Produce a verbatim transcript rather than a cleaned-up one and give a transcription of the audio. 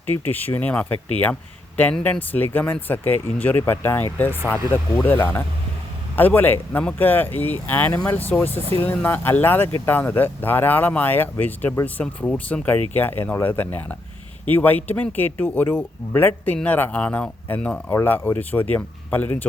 ടിഷ്യൂവിനെയും affect ചെയ്യാം. Tendons, ligaments ഒക്കെ injury പറ്റാനായിട്ട് സാധ്യത കൂടുതലാണ്. അതുപോലെ നമുക്ക് ഈ ആനിമൽ സോഴ്സസിൽ നിന്ന് അല്ലാതെ കിട്ടാവുന്നത് ധാരാളമായ വെജിറ്റബിൾസും ഫ്രൂട്ട്സും കഴിക്കുക എന്നുള്ളത് തന്നെയാണ്. ഈ vitamin K two ഒരു ബ്ലഡ് തിന്നർ ആണോ എന്ന് ഉള്ള ഒരു ചോദ്യം പലരും.